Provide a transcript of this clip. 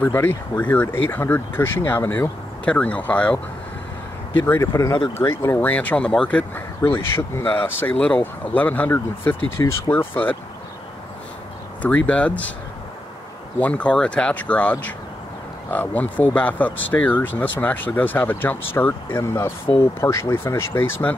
Everybody, we're here at 800 Cushing Avenue, Kettering, Ohio. Getting ready to put another great little ranch on the market. Really shouldn't say little, 1,152 square foot, 3 beds, 1 car attached garage, 1 full bath upstairs, and this one actually does have a jump start in the full partially finished basement.